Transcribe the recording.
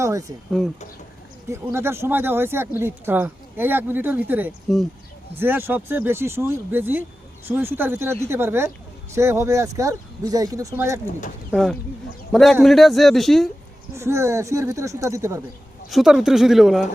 হয়েছে। কি ওনাদের সময় দেওয়া হয়েছে 1 মিনিট। এই 1 মিনিটের ভিতরে যে সবচেয়ে বেশি সুই বেজি সুই সুতার ভিতরে দিতে পারবে সে হবে আজকার বিজয়ী। কিন্তু সময় 1 মিনিট। হ্যাঁ, মানে 1 মিনিটে যে বেশি শুয়ের ভিতরে সুতা দিতে পারবে। সুতার ভিতরে সুই দিলে না।